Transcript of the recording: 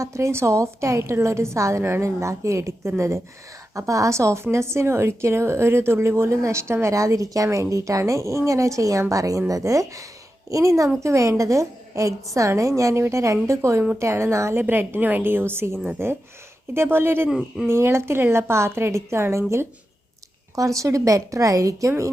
അത്രയും സോഫ്റ്റ് ആയിട്ടുള്ളൊരു സാധനമാണ് ഉണ്ടാക്കി എടുക്കുന്നത്. അപ്പോൾ ആ സോഫ്റ്റ്നെസ്സിന് ഒരിക്കലും ഒരു തുള്ളി പോലും നഷ്ടം വരാതിരിക്കാൻ വേണ്ടിയിട്ടാണ് ഇങ്ങനെ ചെയ്യാൻ പറയുന്നത്. ഇനി നമുക്ക് വേണ്ടത് എഗ്സാണ്. ഞാനിവിടെ 2 കോഴിമുട്ടയാണ് 4 ബ്രെഡിന് വേണ്ടി യൂസ് ചെയ്യുന്നത്. ഇതേപോലെ ഒരു നീളത്തിലുള്ള പാത്രം എടുക്കുകയാണെങ്കിൽ കുറച്ചുകൂടി ബെറ്റർ ആയിരിക്കും.